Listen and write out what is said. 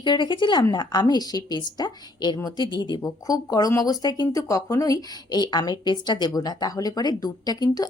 করে রেখেছিলাম না আমের, সেই পেস্টটা এর মধ্যে দিয়ে দেবো। খুব গরম অবস্থায় কিন্তু কখনোই এই আমের পেস্টটা দেবো না, তাহলে পরে দুধটা কিন্তু